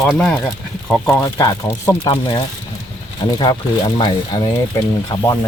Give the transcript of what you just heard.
ร้อนมากอะขอกรองอากาศของส้มตำหน่อยฮะ อันนี้ครับคืออันใหม่ อันนี้เป็นคาร์บอน